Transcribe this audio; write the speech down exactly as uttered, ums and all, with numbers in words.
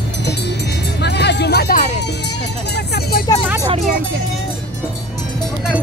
मार झाड़ी है।